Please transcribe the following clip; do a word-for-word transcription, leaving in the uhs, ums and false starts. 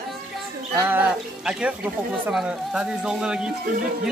Aka, xudo xohlasa, mana dadangizni oldilariga yetib keldik.